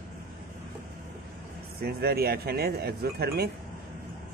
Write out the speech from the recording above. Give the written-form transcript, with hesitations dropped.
Since the reaction is exothermic,